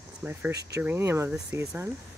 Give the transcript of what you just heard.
It's my first geranium of the season.